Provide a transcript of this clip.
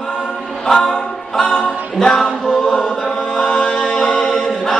And I'll hold on.